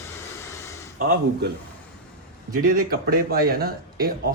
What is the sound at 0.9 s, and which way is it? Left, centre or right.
Speech, right.